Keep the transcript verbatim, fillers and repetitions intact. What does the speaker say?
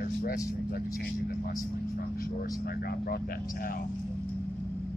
There's restrooms I could change into my swim trunk shorts, and I got brought that towel.